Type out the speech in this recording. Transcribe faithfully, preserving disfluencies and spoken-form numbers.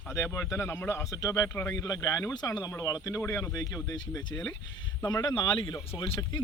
അതേപോലെ തന്നെ നമ്മൾ അസറ്റോബാക്ടർ അടങ്ങിയിട്ടുള്ള ഗ്രാന്യൂൾസ് ആണ് നമ്മൾ വളത്തിന്റെ കൂടെയാണ് ഉപയോഗിക്കാൻ ഉദ്ദേശിക്കുന്നത് വെച്ചാൽ നമ്മുടെ നാല് കിലോ സോയിൽ ശക്തി.